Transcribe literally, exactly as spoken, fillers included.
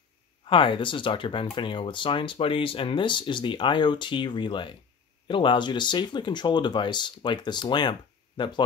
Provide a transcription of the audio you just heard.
Hi, this is Doctor Ben Finio with Science Buddies, and this is the I O T Relay. It allows you to safely control a device like this lamp that plugs